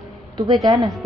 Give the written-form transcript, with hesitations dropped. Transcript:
Tuve ganas.